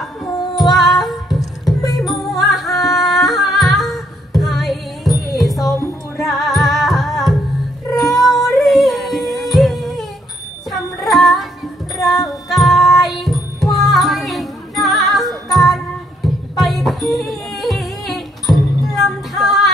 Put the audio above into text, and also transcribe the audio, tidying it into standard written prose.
มัว ไม่มัวหา ให้ สมรา เร็วรี ชำระร่างกายว่ายน้ำกัน ไปที่ ลำธา